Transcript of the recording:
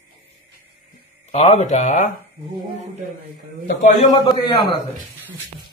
हाँ बेटा, तो कहियो मत बताइए हमरा से।